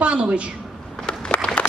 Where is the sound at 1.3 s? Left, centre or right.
Left.